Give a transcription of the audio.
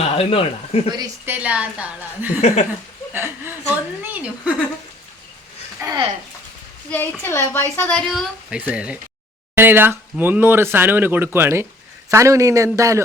അതൊന്നും വേണ്ട. ഒരു ഇഷ്ടമില്ലാത്ത ആളാണ് ഒന്നിനും. ജയിച്ചല്ലേ, പൈസ തരൂ. പൈസ തരാം. ഞാനിതാ 300 സനുവിന് കൊടുക്കുവാണ്. സനുവിന് ഇനി എന്തായാലും.